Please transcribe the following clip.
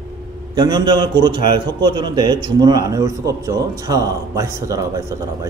양념장을 고루 잘 섞어주는데 주문을 안 해올 수가 없죠. 자, 맛있어져라, 맛있어져라.